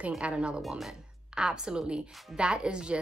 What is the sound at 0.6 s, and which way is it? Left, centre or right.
Speech, centre.